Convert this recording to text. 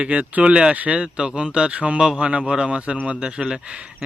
চলে আসে, তখন তো আর সম্ভব হয় না ভরা মাছের মধ্যে আসলে।